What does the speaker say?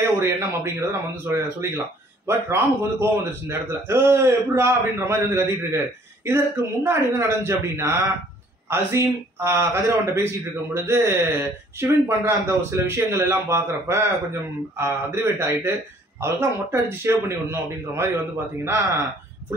ஒரு எண்ணம் அப்படிங்கிறத நம்ம வந்து சொல்லிக்கலாம். பட் ராமுக்கு வந்து கோவம் வந்துருச்சு இந்த இடத்துல. எப்படிடா அப்படின்ற மாதிரி வந்து கத்திட்டு இருக்காரு. இதற்கு முன்னாடி என்ன நடந்துச்சு அப்படின்னா, அசீம் கதிரவன்ட்ட பேசிட்டு இருக்கும் பொழுது ஷிவின் பண்ற அந்த ஒரு சில விஷயங்கள் எல்லாம் பார்க்குறப்ப கொஞ்சம் அக்ரிவேட் ஆகிட்டு அவருக்கெல்லாம் மொட்டை அடிச்சு ஷேவ் பண்ணி விடணும் அப்படின்ற மாதிரி வந்து பார்த்தீங்கன்னா.